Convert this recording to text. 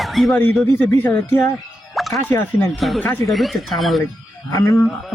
এবার ঈদও দিছে 20,000 টিয়া, খাসি আসি না, খাসিটা বেচেছে আমার লাগে। আমি।